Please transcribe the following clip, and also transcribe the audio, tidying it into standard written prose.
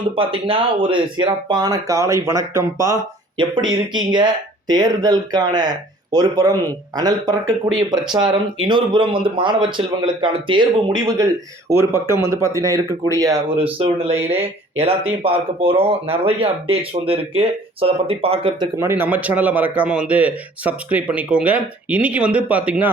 வந்து பார்த்தீங்கன்னா ஒரு சிறப்பான காலை வணக்கம்ப்பா. எப்படி இருக்கீங்க? தேர்தலுக்கான ஒரு புறம் அனல் பறக்கக்கூடிய பிரச்சாரம், இன்னொரு புறம் வந்து மாணவ செல்வங்களுக்கான தேர்வு முடிவுகள் ஒரு பக்கம் வந்து பார்த்தீங்கன்னா இருக்கக்கூடிய ஒரு சூழ்நிலையிலே எல்லாத்தையும் பார்க்க போகிறோம். நிறைய அப்டேட்ஸ் வந்து இருக்கு. ஸோ அதை பற்றி பார்க்கறதுக்கு முன்னாடி நம்ம சேனலை மறக்காம வந்து சப்ஸ்கிரைப் பண்ணிக்கோங்க. இன்னைக்கு வந்து பார்த்தீங்கன்னா.